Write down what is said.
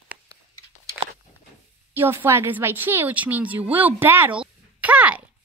Your flag is right here, which means you will battle Kai.